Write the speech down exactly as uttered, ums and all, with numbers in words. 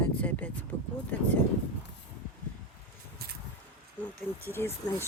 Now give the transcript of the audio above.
Це опять спекота ця. Вот интересно.